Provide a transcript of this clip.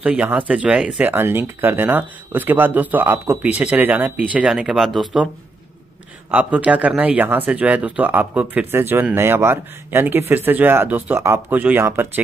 यहाँ से जो है इसे अनलिंक कर देना। उसके बाद दोस्तों आपको पीछे चले जाना है। पीछे जाने के बाद दोस्तों आपको क्या करना है, यहाँ से जो है दोस्तों आपको फिर से जो है नया बार यानी कि फिर से जो है दोस्तों आपको जो यहाँ पर चेक।